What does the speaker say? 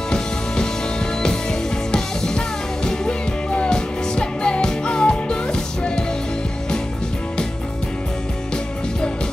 Last night we were slipping on the street.